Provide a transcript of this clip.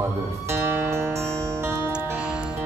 Mother.